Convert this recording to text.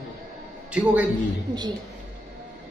ठीक हो गई जी।